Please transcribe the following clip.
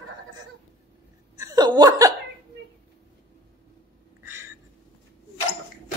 What?